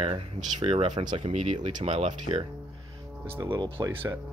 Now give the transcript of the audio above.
And just for your reference, like immediately to my left here is the little playset.